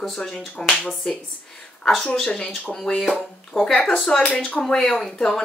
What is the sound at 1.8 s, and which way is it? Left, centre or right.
A woman's voice, centre.